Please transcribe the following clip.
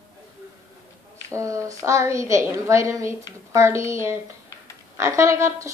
So sorry they invited me to the party and I kind of got.